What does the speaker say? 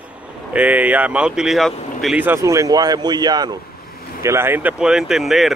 Y además utilizas un lenguaje muy llano, que la gente puede entender.